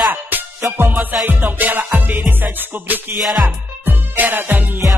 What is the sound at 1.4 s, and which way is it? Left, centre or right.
Music, right.